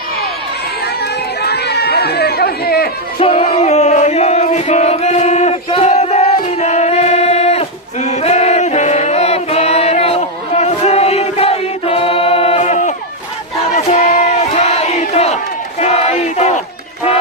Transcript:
勝利を呼び込む風になれ、すべてを変えろ、熱いカイト。カイト、カイト。